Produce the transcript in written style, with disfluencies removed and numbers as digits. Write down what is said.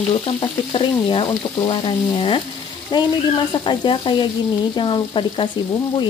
Dulu kan pasti kering ya untuk luarannya. Nah, ini dimasak aja kayak gini, jangan lupa dikasih bumbu.